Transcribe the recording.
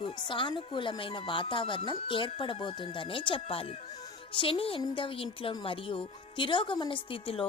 సానుకూలమైన వాతావరణం ఏర్పడబోతుందనే చెప్పాలి. శని 8వ ఇంట్లో మరియు తిరోగమన స్థితిలో.